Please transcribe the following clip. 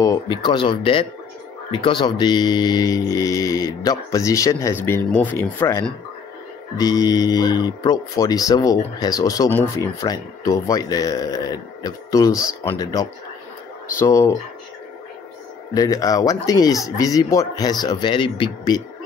Because of that, because of the dock position has been moved in front, the probe for the servo has also moved in front to avoid the tools on the dock. So the one thing is, VzBot has a very big bed.